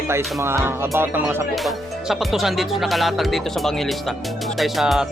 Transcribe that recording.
Tayo sa mga about ng mga sapatusan dito sa nakalatag dito sa Evangelista. Tayo sa